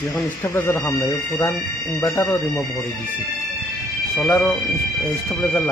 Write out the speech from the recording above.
এখন স্টেবিলাইজার কাম নাই, পুরান ইনভার্টারও রিমুভ করি দিছি, সোলারও স্টেবিলাইজার।